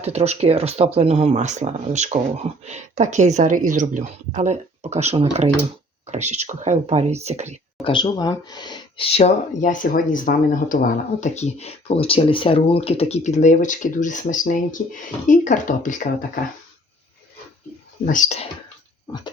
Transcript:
Трошки розтопленого масла вершкового. Так я і зараз і зроблю. Але поки що накрию кришечку, хай упарюється кріп. Покажу вам, що я сьогодні з вами наготувала. Отакі получилися рулки, такі підливочки дуже смачненькі. І картопелька отака. Бачите, от.